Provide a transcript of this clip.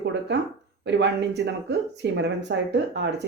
കൊടുക്കാം. ഒരു 1 ഇഞ്ച് നമുക്ക് സീം അലവൻസ് ആയിട്ട് ആഡ്.